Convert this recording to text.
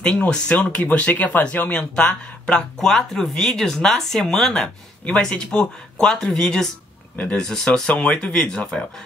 Tem noção do que você quer fazer aumentar pra 4 vídeos na semana? E vai ser tipo 4 vídeos. Meu Deus, isso só são 8 vídeos, Rafael.